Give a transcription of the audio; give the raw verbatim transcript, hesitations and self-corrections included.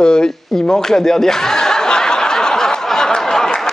Euh, il manque la dernière.